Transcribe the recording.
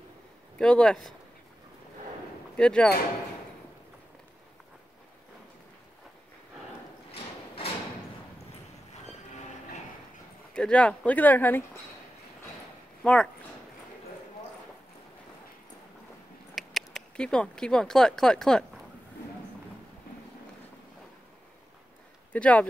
Go left. Good job. Good job. Look at there, honey. Mark. Keep going. Keep going. Cluck, cluck, cluck. Good job.